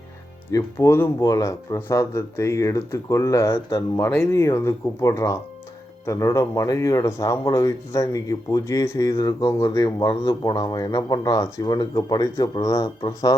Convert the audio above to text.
எப்போதும் போல பிரசாதத்தை எடுத்துக்கொள்ள தன் மனைவியை வந்து கூப்பிடுறான். தன்னோட மனைவியோட சாம்பலை வைத்து தான் இன்றைக்கி பூஜையே செய்திருக்கோங்கிறதையும் மறந்து போனான். அவன் என்ன பண்ணுறான், சிவனுக்கு படைத்த பிரசாதம்.